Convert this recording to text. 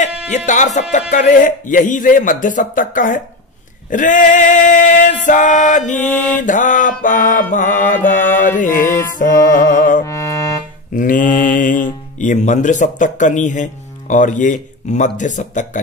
ये तार सप्तक का रे है, यही रे मध्य सप्तक का है। रे सा नी धा पा मा गा रे सा नी, ये मंद्र सप्तक का नी है और ये मध्य सप्तक का।